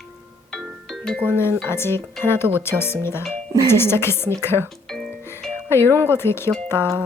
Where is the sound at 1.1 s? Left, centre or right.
Centre.